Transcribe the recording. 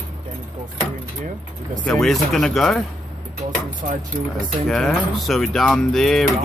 Then it goes through in here. Okay, where's it going to go? It goes inside here with the same tension. So we're down there.